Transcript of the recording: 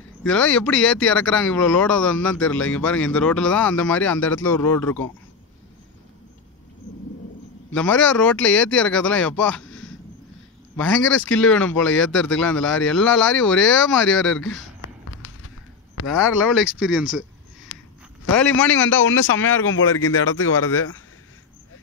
இதெல்லாம் எப்படி ஏற்றி இறக்குறாங்க இவ்வளோ லோடாக தான் தெரியல. இங்கே பாருங்கள், இந்த ரோட்டில் தான் அந்த மாதிரி அந்த இடத்துல ஒரு ரோடு இருக்கும். இந்த மாதிரி ஒரு ரோட்டில் ஏற்றி இறக்கிறதெல்லாம் எப்பா பயங்கர ஸ்கில்லு வேணும் போல் ஏற்றுறதுக்குலாம். இந்த லாரி எல்லா லாரியும் ஒரே மாதிரி வேறு இருக்குது. வேறு level experience. Early morning வந்தால் ஒன்றும் செம்மையாக இருக்கும் போல் இருக்குது இந்த இடத்துக்கு வர்றது.